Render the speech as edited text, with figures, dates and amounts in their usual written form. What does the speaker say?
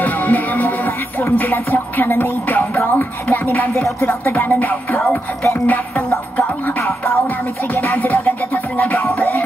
내 몰래 순진한 척하는 네 동공. 난 네 맘대로 들었다가는 no go. Then not the logo. Oh, oh. 나 미치게 만들어간 데 탑승한 볼래.